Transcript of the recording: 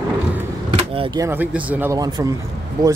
Again, I think this is another one from Boys.